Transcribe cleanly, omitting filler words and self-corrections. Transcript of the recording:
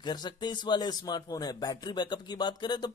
कर सकते हैं इस वाले स्मार्टफोन है। बैटरी बैकअप की बात करें तो